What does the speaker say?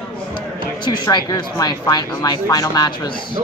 Two strikers. My final match was